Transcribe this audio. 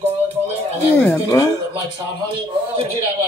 Garlic on there, and then we finish it with Mike's Hot Honey. Gives you that.